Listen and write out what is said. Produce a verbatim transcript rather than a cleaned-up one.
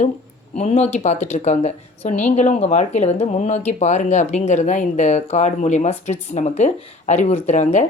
முன்னோக்கி பார்த்துட்ருக்காங்க. ஸோ நீங்களும் உங்கள் வாழ்க்கையில் வந்து முன்னோக்கி பாருங்கள் அப்படிங்கிறது தான் இந்த கார்டு மூலியமாக ஸ்பிரிட்ஸ் நமக்கு அறிவுறுத்துகிறாங்க.